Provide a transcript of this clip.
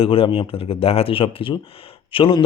ঘুরে আমি আপনাদেরকে দেখাচ্ছি সব কিছু। চলুন।